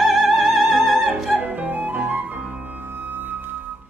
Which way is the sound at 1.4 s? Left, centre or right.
Right.